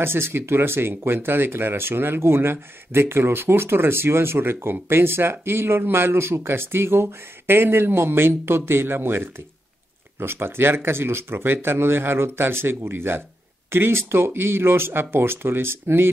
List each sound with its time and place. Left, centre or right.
0.0 s speech: right